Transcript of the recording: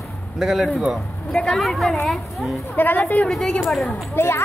இந்த கல்லை எடுத்துக்கோ. இந்த கல் இருக்குல்ல, இந்த கல்லை தூக்கி இப்படி தூக்கி போடணும்.